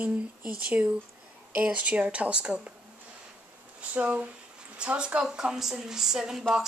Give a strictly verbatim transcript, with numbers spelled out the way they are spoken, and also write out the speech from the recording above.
E Q A S G R telescope. So the telescope comes in seven boxes.